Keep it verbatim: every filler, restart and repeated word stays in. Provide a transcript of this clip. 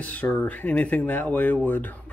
Or anything that way would